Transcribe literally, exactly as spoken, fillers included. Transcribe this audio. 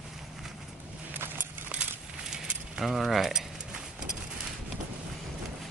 All right.